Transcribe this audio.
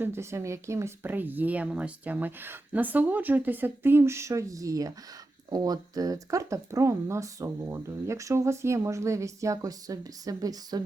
Якимись приємностями, насолоджуйтеся тим, що є. От, карта про насолоду. Якщо у вас є можливість якось собі.